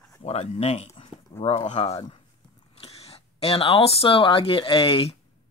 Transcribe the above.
What a name. Rawhide. And also I get a